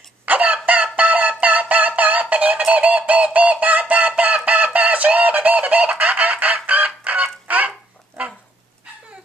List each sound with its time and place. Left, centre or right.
0.2 s chicken: right
0.9 s music: right
7.4 s a sound: right